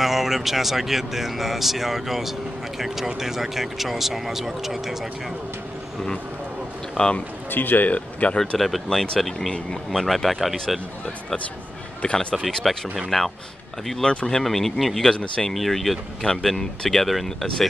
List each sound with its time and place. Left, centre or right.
0.0 s speech: centre
7.0 s speech: left
7.5 s speech: left
8.5 s speech: centre
9.8 s speech: centre
12.0 s speech: left
12.6 s speech: centre